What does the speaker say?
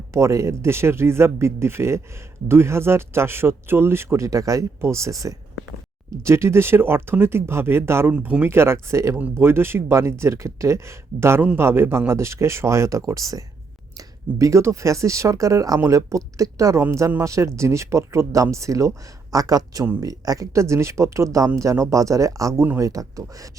পরে দেশের রিজার্ভ বৃদ্ধি পেয়ে 2440 কোটি টাকায় পৌঁছেছে, যেটি দেশের অর্থনৈতিকভাবে দারুণ ভূমিকা রাখছে এবং বৈদেশিক বাণিজ্যের ক্ষেত্রে দারুণভাবে বাংলাদেশকে সহায়তা করছে। বিগত ফ্যাসিস্ট সরকারের আমলে প্রত্যেকটা রমজান মাসের জিনিসপত্রের দাম ছিল আকাশচুম্বী। এক একটা জিনিসপত্রের দাম যেন বাজারে আগুন হয়ে থাকতো।